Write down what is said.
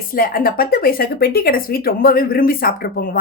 அந்த 10 பைசாக்கு பெட்டி கடை ஸ்வீட் ரொம்பவே விரும்பி சாப்பிட்ருப்போங்க.